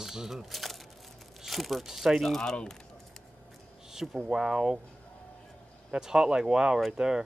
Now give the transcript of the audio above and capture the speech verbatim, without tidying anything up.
Super exciting. The auto. Super wow. That's hot like wow right there.